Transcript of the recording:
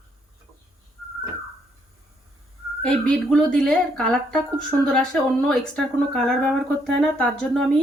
এই বিটগুলো দিলে কালারটা খুব সুন্দর আসে, অন্য এক্সট্রা কোনো কালার ব্যবহার করতে হয় না। তার জন্য আমি